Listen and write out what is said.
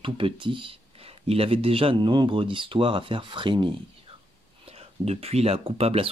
Tout petit, il avait déjà nombre d'histoires à faire frémir. Depuis la coupable.